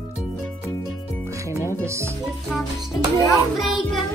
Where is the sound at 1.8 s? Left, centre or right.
Right.